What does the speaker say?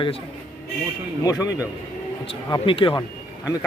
গেছে? মৌসুমি বাবু। আচ্ছা, আপনি কে হন? আমি।